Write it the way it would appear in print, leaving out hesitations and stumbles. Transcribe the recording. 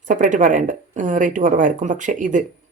Separate പറയേണ്ട, rate കുറവായിരിക്കും. പക്ഷേ ഇത്